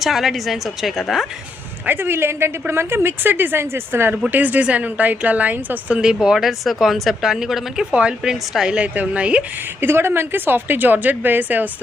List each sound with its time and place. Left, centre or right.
0.0 s a woman's voice: centre
1.9 s a woman's voice: right
6.0 s a woman's voice: centre
9.8 s a woman's voice: right